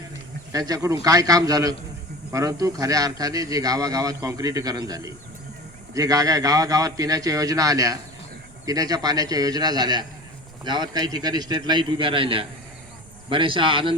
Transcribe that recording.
त्यांच्याकडून काय काम झालं. परंतु खऱ्या अर्थाने जे गावागावात कॉन्क्रीटीकरण झाले, जे गावागावात पिण्याच्या योजना आल्या, पिण्याच्या पाण्याच्या योजना झाल्या, गावात काही ठिकाणी स्ट्रीट लाईट उभ्या राहिल्या, बऱ्याचशा आनंद.